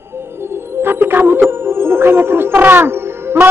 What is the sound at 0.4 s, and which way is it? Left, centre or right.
Music, right.